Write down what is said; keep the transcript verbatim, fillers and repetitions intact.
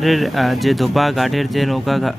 যে ধোপা ঘাটের যে নৌকা।